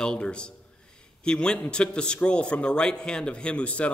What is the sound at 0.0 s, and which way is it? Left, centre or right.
A man's voice, centre.